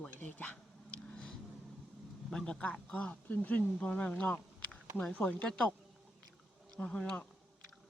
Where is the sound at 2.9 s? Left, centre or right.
Left.